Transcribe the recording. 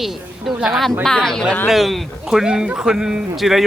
ดูละลานตาอยู่นะ หนึ่ง คุณจิรายุ